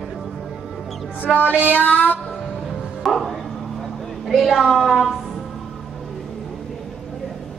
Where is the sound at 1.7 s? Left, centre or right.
Left.